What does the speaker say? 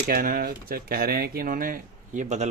कह रहे हैं कि इन्होंने ये बदल।